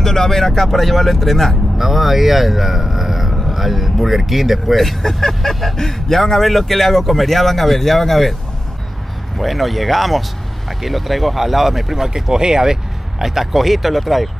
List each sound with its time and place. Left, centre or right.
0.0 s speech: centre
1.8 s speech: centre
9.4 s speech: centre
12.1 s speech: right; by 14.3 s centre